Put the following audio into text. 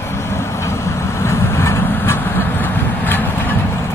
(no speech)